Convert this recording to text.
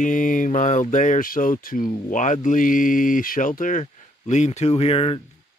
Mile day or so to Wadleigh Shelter, lean-to here.